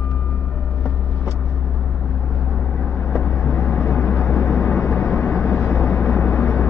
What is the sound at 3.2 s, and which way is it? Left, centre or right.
Vehicle, centre.